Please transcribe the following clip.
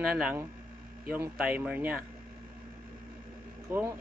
Na lang yung timer niya. Kung